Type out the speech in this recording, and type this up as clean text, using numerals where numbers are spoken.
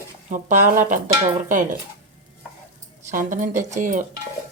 పావలా పెద్ద కొబ్బరికాయలు సంత నుంచి తెచ్చి.